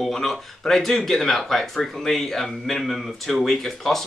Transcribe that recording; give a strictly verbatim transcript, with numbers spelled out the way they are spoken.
Or whatnot, but I do get them out quite frequently, a minimum of two a week if possible.